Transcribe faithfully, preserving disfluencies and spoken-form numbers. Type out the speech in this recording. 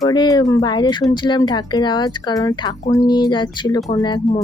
পরে বাইরে শুনছিলাম ঢাকের আওয়াজ, কারণ ঠাকুর নিয়ে যাচ্ছিল কোনো এক।